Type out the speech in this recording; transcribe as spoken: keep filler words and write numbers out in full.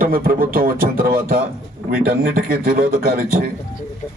కూటమి ప్రభుత్వం వచ్చిన తర్వాత వీటన్నిటికీ తిలోదకాలు ఇచ్చి.